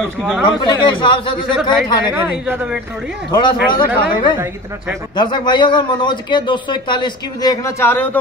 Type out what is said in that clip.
Company के हिसाब से तो देखो ठाने के ज्यादा वेट थोड़ी है, थोड़ा थोड़ा तो ठा दोगे। दर्शक भाइयों, अगर मनोज के 241 की भी देखना चाह रहे हो तो।